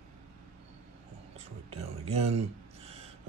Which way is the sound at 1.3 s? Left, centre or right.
Centre.